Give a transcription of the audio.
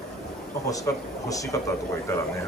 まあ、欲しい方とかいたらね、